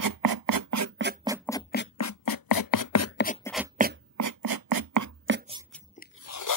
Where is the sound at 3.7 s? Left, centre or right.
Right.